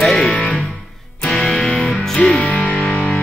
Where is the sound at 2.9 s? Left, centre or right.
Left.